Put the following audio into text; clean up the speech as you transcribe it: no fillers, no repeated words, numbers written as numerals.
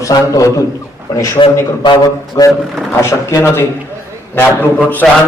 પ્રોત્સાહન તો હતું જ, પણ ઈશ્વરની કૃપા વગર આ શક્ય નથી ને આપણું પ્રોત્સાહન.